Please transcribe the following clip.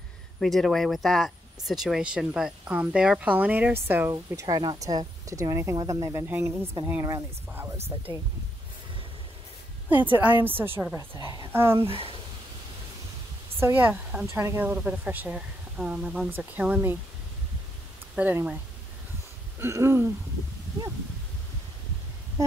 We did away with that situation, but they are pollinators, so we try not to do anything with them. They've been hanging, he's been hanging around these flowers that Dane planted. I am so short of breath today. So yeah, I'm trying to get a little bit of fresh air. My lungs are killing me. But anyway, yeah.